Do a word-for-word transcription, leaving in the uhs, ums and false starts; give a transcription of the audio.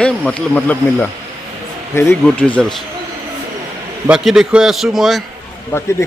मतलब मतलब मिला, very good results. বাকী দেখুৱাই আছোঁ মই, বাকী।